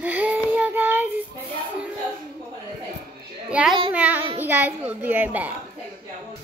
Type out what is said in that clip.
Hey, you guys. Yes, ma'am. You guys will be right back.